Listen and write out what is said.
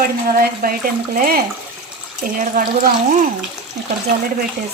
పడింది కదా, బయట ఎందుకులే ఇక్కడ కడుగుదాము, ఇక్కడ జల్లెడ పెట్టేసి.